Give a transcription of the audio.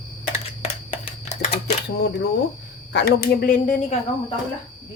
Kita tutup semua dulu. Kak Noh punya blender ni kan kamu tahulah.